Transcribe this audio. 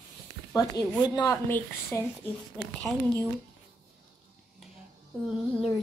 But it would not make sense if rectangular.